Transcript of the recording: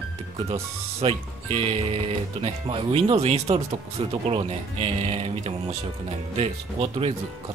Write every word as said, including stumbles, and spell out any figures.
ってください。えー、っとね、まあ、Windows インストールするところをね、えー、見ても面白くないので、そこはとりあえず。